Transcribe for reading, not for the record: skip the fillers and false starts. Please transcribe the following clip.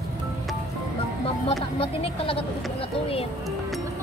Matinik talaga ito isda na to eh.